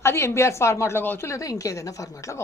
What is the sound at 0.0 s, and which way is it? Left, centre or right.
A woman's voice, left.